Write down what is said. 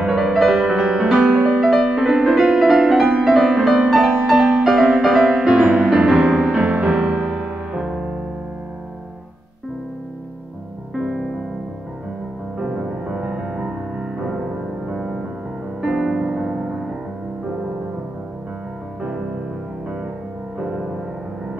(no speech)